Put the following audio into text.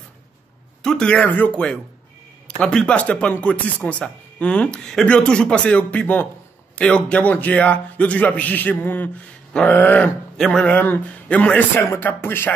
Tout rèv yo kwè yo. Anpil pastè pannkotis konsa. Epi yo toujou panse yo k pi bon. E yo k gen Bondye a, yo toujou ap jije moun. E mwen menm, e mwen, e sèl mwen k ap preche.